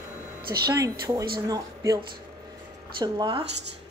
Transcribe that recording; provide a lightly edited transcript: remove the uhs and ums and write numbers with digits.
It's a shame toys are not built to last.